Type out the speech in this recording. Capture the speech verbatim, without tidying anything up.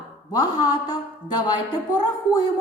Багато. Давайте порахуємо.